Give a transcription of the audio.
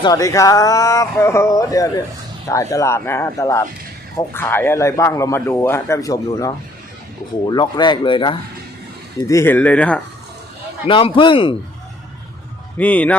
สวัสดีครับโอ้โหเดี๋ยวถ่ายตลาดนะฮะตลาดเขาขายอะไรบ้างเรามาดูฮะท่านผู้ชมดูเนาะ โอ้โหล็อกแรกเลยนะ อย่างที่เห็นเลยนะฮะ น้ำผึ้ง นี่น้